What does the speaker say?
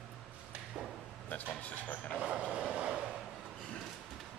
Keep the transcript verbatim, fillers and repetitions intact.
Next one is just working out.